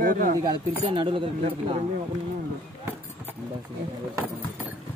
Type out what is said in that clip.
அதை பிரிச்சா நடுவில் இருக்கிற.